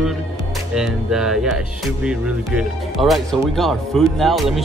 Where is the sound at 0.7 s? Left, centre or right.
Centre.